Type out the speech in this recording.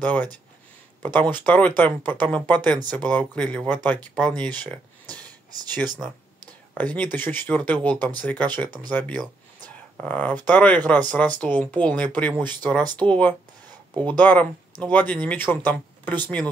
Давать. Потому что второй тайм, там импотенция была у Крыльев в атаке полнейшая, если честно. А «Зенит» еще четвертый гол там с рикошетом забил. Вторая игра с Ростовом, полное преимущество Ростова по ударам. Ну, владение мячом там плюс-минус.